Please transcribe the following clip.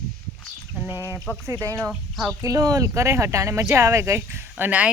અને પક્ષી તો એનો હાવ કિલોલ કરે હટાણે, મજા આવે ગઈ. અને.